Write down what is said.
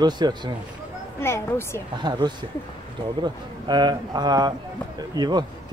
Rusija, čini mi se. Ne, Rusija. Aha, Rusija. Dobro. A Ivo, ti?